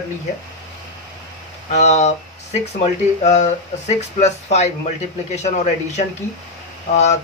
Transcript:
ली है। 6 + 5 मल्टीप्लिकेशन और एडिशन की।